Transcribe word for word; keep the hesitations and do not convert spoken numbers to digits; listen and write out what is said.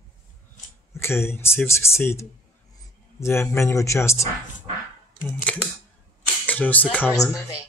Okay, save succeed. Then manual adjust. Okay, close the cover.